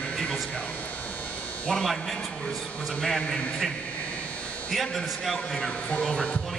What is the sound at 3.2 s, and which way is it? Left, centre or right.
Speech, centre.